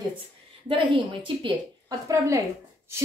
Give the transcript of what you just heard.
Дорогие мои, теперь отправляю.